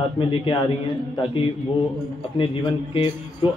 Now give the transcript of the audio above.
साथ में लेके आ रही हैं ताकि वो अपने जीवन के जो।